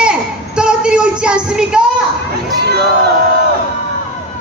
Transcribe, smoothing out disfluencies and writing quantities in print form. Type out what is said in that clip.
떨어뜨리고 있지 않습니까? 맞습니다.